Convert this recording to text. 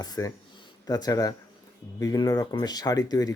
আছে। তাছাড়া বিভিন্ন রকমের শাড়ি তৈরি।